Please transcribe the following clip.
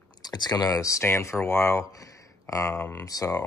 It's gonna stand for a while. So.